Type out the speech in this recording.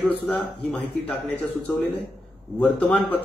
सुद्धा ही माहिती टाकण्याच्या सुचवलेलं आहे. वर्तमानपत्र.